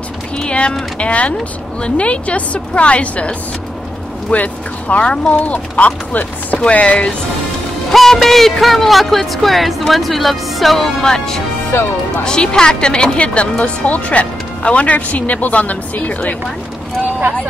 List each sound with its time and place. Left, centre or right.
0.4 s run: centre
0.9 s speech: left
5.5 s chopping: left
6.6 s speech: left
7.9 s speech: centre
11.7 s speech: left
12.2 s speech: centre; by 16.3 s left